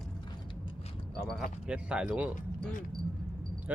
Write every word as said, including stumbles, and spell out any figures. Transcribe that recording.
ต่อมาครับเพชรสายลุง อืม